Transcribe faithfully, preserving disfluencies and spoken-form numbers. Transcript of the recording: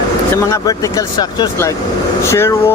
Sa mga vertical structures like shear wall,